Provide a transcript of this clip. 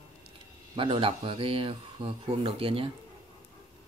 Bắt đầu đọc cái khuôn đầu tiên nhé.